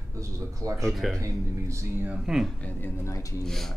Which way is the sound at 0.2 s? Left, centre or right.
Right.